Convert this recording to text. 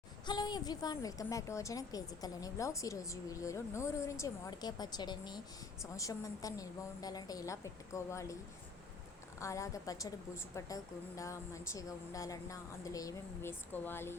Hello everyone, welcome back to our channel Crazy Kalyani Vlogs. ఈరోజు వీడియోలో నోరు నుంచి మామిడికాయ పచ్చడిని సంవత్సరం అంతా నిల్వ ఉండాలంటే ఎలా పెట్టుకోవాలి, అలాగే పచ్చడి బూజు పట్టకుండా మంచిగా ఉండాలన్నా అందులో ఏమేమి వేసుకోవాలి.